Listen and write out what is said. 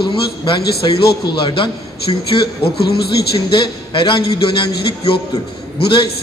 Okulumuz bence sayılı okullardan, çünkü okulumuzun içinde herhangi bir dönemcilik yoktur. Bu da